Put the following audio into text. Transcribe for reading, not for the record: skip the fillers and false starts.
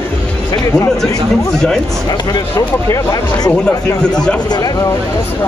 156,1. Dass man das so verkehrt So 144,8.